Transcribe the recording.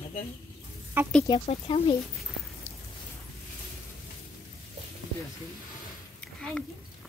ଆଉ ଟିକେ ପଛା ହେଇ।